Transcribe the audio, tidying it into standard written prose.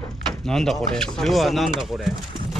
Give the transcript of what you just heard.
なんだこれ、ルアーなんだこれ。